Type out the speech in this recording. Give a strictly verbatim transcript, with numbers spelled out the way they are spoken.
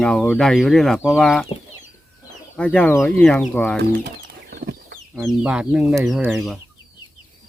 เอาได้อยู่นี่ล่ะเพราะว่า พระเจ้าอีหยังก่อน อันบาทหนึงได้เท่าไหร่บ่